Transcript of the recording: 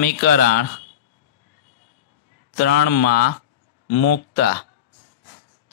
સમીકરણ 3માં મૂકતા.